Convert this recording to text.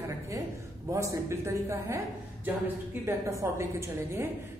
रखें। बहुत सिंपल तरीका है, जब हम इसकी वेक्टर फॉर्म लेके चलेंगे।